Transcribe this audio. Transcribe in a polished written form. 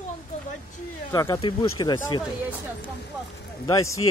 Зачем? Так, а ты будешь кидать Свету? Давай, я сейчас вам класс. Дай Свете.